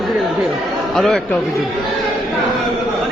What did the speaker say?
আরও একটা অভিযোগ।